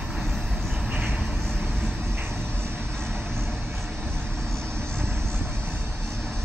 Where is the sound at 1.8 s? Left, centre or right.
Right.